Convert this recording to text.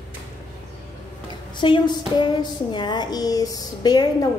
So, yung stairs niya is bare na.